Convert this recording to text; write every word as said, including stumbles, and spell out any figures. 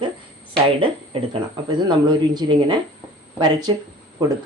Side എടുക്കണം. അപ്പോൾ ഇത് നമ്മൾ ഒരു ഇഞ്ചിലിങ്ങനെ വരച്ച് കൊടുക്കുക.